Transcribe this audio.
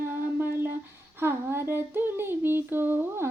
Shyamala హారతులివిగో.